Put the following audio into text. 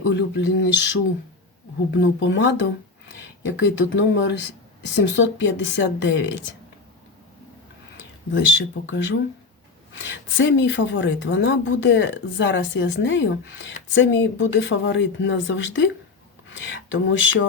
Улюбленішу губну помаду, який тут номер 759. Ближче покажу. Це мій фаворит. Вона буде, зараз я з нею, це мій буде фаворит назавжди, тому що